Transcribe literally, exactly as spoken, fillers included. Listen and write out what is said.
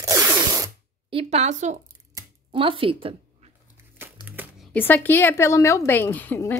E passo uma fita. Isso aqui é pelo meu bem, né?